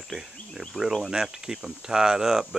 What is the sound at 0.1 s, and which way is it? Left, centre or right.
Speech, centre.